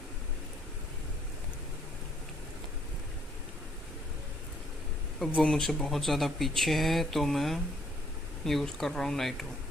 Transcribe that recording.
अब वो मुझसे बहुत ज़्यादा पीछे है तो मैं यूज़ कर रहा हूँ नाइट्रो।